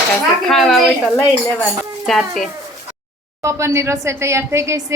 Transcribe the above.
છે. ખાવા હોય તો લઈ લેવાનું જાતે. બપોરની રસોઈ તૈયાર થઈ ગઈ છે.